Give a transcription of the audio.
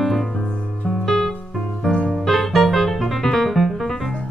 (no speech)